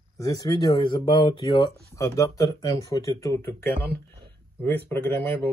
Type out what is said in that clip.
This video is about your adapter M42 to Canon with programmable.